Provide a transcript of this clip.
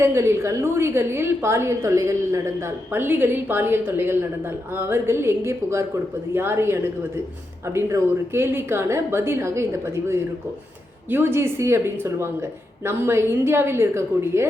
இடங்களில், கல்லூரிகளில் பாலியல் தொல்லைகள் நடந்தால், பள்ளிகளில் பாலியல் தொல்லைகள் நடந்தால் அவர்கள் எங்கே புகார் கொடுப்பது, யாரை அணுகுவது அப்படின்ற ஒரு கேள்விக்கான பதிலாக இந்த பதிவு இருக்கும். யூஜிசி அப்படின்னு சொல்லுவாங்க. நம்ம இந்தியாவில் இருக்கக்கூடிய